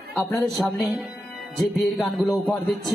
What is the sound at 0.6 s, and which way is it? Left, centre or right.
Music, centre.